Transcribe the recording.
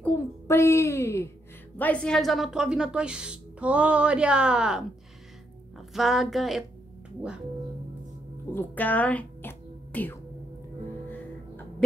Cumprir, vai se realizar na tua vida, na tua história. A vaga é tua, o lugar é teu. A